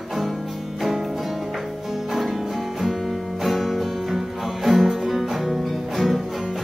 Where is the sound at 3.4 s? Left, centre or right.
Centre.